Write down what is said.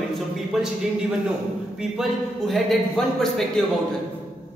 From people she didn't even know, people who had that one perspective about her.